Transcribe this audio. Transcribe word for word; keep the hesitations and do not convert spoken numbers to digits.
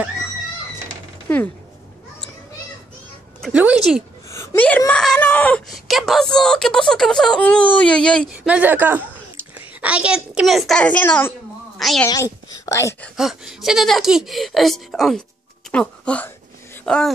Hmm. Luigi, mi hermano. ¿Qué pasó? ¿Qué pasó? ¿Qué pasó? Uy, ay, ay. Ven de acá. Ay, ¿qué, qué me estás haciendo? Ay, ay, ay. Ay, oh, siéntate aquí. Es, oh, oh, oh, oh.